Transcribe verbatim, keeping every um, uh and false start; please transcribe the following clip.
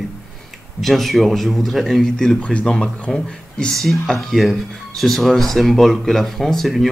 Bien sûr, je voudrais inviter le président Macron ici à Kiev. Ce serait un symbole que la France et l'Union.